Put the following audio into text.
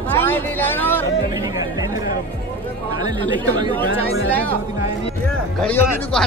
चाय नहीं लाएगा और चाय नहीं लाएगा। घड़ियों की दुकान।